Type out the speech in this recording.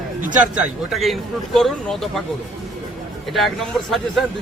বিচার চাই, ওটাকে ইনক্লুড করুন, 9 দফা করুন। এটা এক নম্বর সাজেশন।